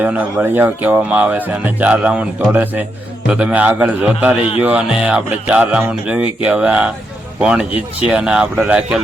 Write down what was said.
ગાયોને બળિયાવ કહેવામાં આવે છે અને 4 રાઉન્ડ દોડે છે. તો તમે આગળ જોતા રહીજો અને આપણે 4 રાઉન્ડ જોવી કે હવે આ કોણ જીતશે અને આપણે રાખેલ.